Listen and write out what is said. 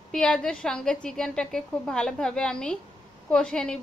পেঁয়াজের সঙ্গে চিকেনটাকে খুব ভালোভাবে আমি কষে নিব।